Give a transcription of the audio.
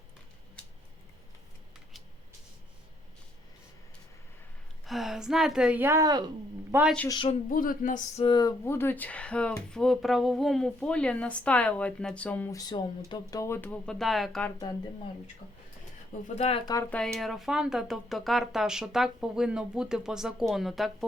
Знаєте, я бачу, що будуть в правовому полі настаювати на цьому всьому. Тобто, от випадає карта, де моя ручка? Випадає карта Ієрофанта, тобто карта, що так повинно бути по закону, так.